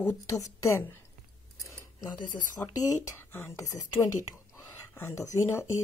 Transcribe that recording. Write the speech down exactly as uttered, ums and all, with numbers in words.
Both of them. Now this is forty-eight and this is twenty-two, and the winner is.